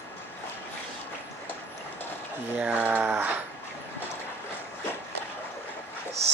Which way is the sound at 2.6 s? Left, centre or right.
Right.